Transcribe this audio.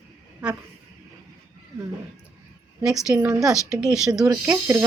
ಹಾಕು. ನೆಕ್ಸ್ಟ್ ಇನ್ನೊಂದು ಅಷ್ಟಿಗೆ ಇಷ್ಟು ದೂರಕ್ಕೆ ತಿರ್ಗಾ.